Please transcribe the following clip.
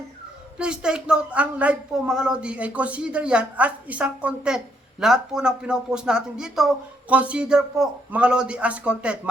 Please take note, ang live po, mga Lodi, ay consider yan as isang content. Lahat po ng pinopost natin dito, consider po, mga Lodi, as content.